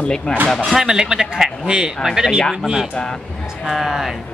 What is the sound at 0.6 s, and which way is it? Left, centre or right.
Speech, centre.